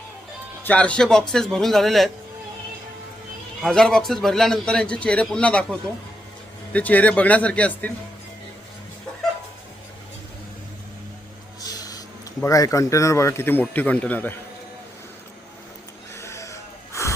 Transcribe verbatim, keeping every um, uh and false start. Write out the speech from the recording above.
चारशे बॉक्सेस भरून झालेले आहेत. हजार बॉक्सेस भरल्यानंतर यांचे चेहरे पुन्हा दाखवतो, ते चेहरे बघण्यासारखे असतील. बघा, हे कंटेनर बघा, किती मोठी कंटेनर आहे.